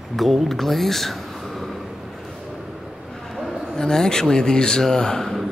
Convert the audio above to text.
Gold glaze. And actually these